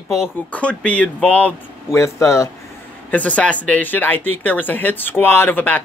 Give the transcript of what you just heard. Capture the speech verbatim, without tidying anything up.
People who could be involved with uh, his assassination. I think there was a hit squad of about